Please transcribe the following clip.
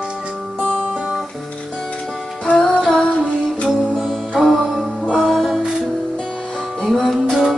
바람이 불어와 네 맘도.